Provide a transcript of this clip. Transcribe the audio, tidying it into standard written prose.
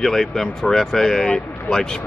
Regulate them for FAA light.